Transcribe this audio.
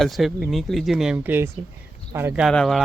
સોંપ્યું નીકળી ગયું ને એમ કહે છે. મારા ગારાવાળા.